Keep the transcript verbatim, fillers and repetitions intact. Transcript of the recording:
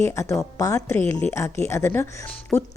ಅಥವಾ ಪಾತ್ರೆಯಲ್ಲಿ ಹಾಕಿ ಅದನ್ನು.